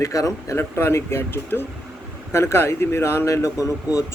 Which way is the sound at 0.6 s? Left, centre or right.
Left.